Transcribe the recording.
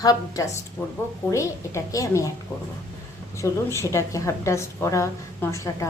Half dust করব, করে এটাকে আমি অ্যাড করব। চলুন সেটাকে হাফ ডাস্ট করা মশলাটা।